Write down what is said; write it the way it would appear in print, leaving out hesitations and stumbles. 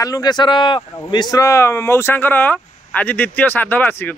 ବାଲୁଙ୍କେଶ୍ୱର ମିଶ୍ର ମଉସାଙ୍କର ଆଜି ଦ୍ୱିତୀୟ ଶ୍ରାଦ୍ଧ ବାର୍ଷିକୀ।